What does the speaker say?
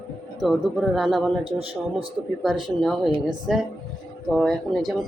তো দুপুরে রান্না বান্নার জন্য সমস্ত প্রিপারেশন নেওয়া হয়ে গেছে। তো এখন এই যে আমার।